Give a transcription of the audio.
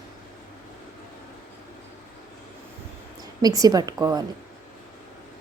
Mixie పట్టుకోవాలి.